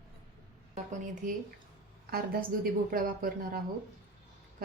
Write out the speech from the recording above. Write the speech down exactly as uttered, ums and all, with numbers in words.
आपण इथे अर्धाच दुधी भोपळा वापरणार आहोत.